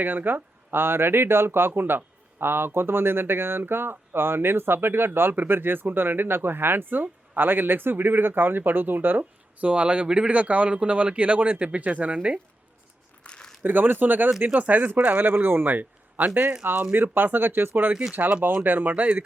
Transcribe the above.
కనుక ready doll కాకుండా కొంతమంది ఏంటంటే కనుక నేను సపరేట్గా డాల్ ప్రిపేర్ చేసుకుంటానండి, నాకు హ్యాండ్స్ అలాగే లెగ్స్ విడివిడిగా కావాలని చెప్పి అడుగుతూ ఉంటారు. సో అలాగే విడివిడిగా కావాలనుకున్న వాళ్ళకి ఇలా కూడా నేను తెప్పించేశానండి. మీరు గమనిస్తున్నారు కదా, దీంట్లో సైజెస్ కూడా అవైలబుల్గా ఉన్నాయి. అంటే మీరు పర్సనల్గా చేసుకోవడానికి చాలా బాగుంటాయి అనమాట. ఇది.